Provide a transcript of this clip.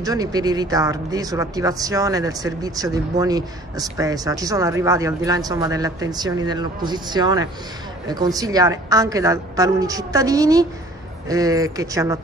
Giorni per i ritardi sull'attivazione del servizio dei buoni spesa. Ci sono arrivati, al di là insomma delle attenzioni dell'opposizione consigliare, anche da taluni cittadini che ci hanno